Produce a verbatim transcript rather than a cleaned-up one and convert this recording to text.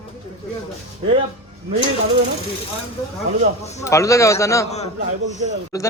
फालुदा घ्यायचा ना? फालुदा.